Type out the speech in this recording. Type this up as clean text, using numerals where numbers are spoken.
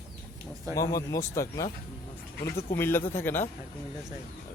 মোহাম্মদ মোস্তাক না? উনি তো কুমিল্লাতে থাকে না?